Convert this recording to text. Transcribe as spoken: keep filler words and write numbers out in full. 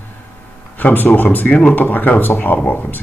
خمسة وخمسين، والقطعة كانت صفحة أربعة وخمسين.